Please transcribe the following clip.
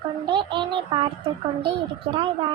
கொண்டே என்னை பார்த்து கொண்டு இருக்கிறாய்.